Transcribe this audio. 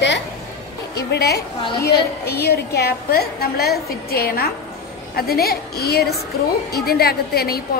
ഇവിടെ ഈ ഒരു ക്യാപ്പ് നമ്മൾ ഫിറ്റ് ചെയ്യണം. അതിന് ഈ ഒരു സ്ക്രൂ ഇതിന്റെ അകത്ത് തന്നെ ഈ